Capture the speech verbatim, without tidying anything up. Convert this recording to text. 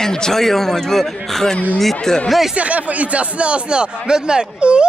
Enjoyen, man. We genieten. Nee, zeg even iets, ja, snel, snel. Met mij.